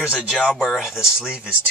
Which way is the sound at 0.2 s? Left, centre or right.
Right.